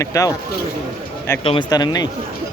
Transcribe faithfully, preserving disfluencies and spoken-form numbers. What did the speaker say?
একটাও একটাও বেচতে পারেননি?